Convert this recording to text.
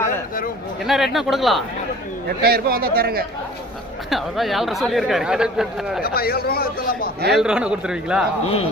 என்ன ரேட்னா கொடுக்கலாம்? 8000 ரூபாய் வந்தா தரேங்க. அவர் தான் 7.5 சொல்லியிருக்காரு. 7 ரூபான்னு கொடுத்துருவீங்களா?